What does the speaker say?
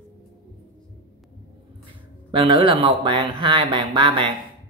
Bàn nữ là 1 bàn, 2 bàn, 3 bàn.